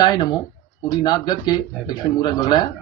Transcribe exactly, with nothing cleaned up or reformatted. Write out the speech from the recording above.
नमो पूरी नाथ गग के लक्ष्मण मूरज बगड़ाया।